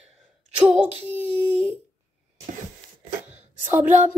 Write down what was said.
Çok iyi. Sabri abi.